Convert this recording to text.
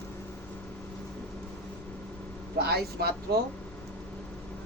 Price মাত্র।